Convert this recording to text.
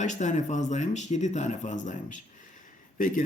Kaç tane fazlaymış? 7 tane fazlaymış. Peki.